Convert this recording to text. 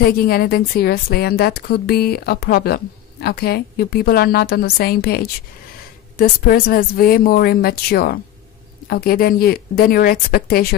Taking anything seriously, and that could be a problem. Okay, you people are not on the same page. This person is way more immature, okay, than your expectation.